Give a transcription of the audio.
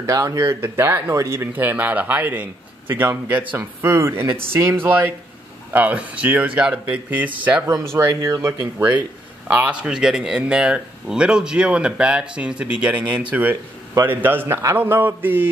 Down here, the Datnoid even came out of hiding to go get some food, and it seems like, oh, Geo's got a big piece. Severum's right here looking great. Oscar's getting in there. Little Geo in the back seems to be getting into it, but it does not, I don't know if the